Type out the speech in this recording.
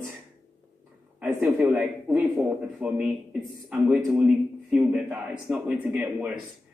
I still feel like moving forward for me, I'm going to only feel better. It's not going to get worse.